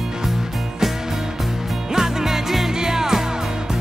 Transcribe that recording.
ငါတငယ်ချင်းတယောက်။